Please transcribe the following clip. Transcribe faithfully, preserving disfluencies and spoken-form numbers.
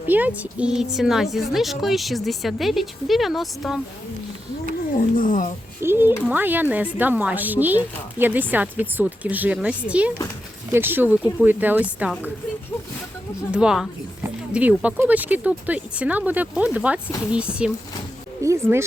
П'ять і ціна зі знижкою шістдесят дев'ять дев'яносто. І майонез домашній п'ятдесят відсотків жирності. Якщо ви купуєте ось так два, дві упаковочки, тобто ціна буде по двадцять вісім. І знижка.